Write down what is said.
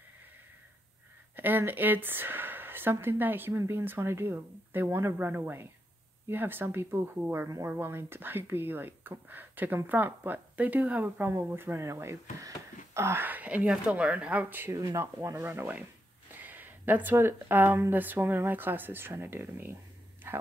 And it's something that human beings want to do. They want to run away. You have some people who are more willing to to confront, but they do have a problem with running away. And you have to learn how to not want to run away. That's what this woman in my class is trying to do to me.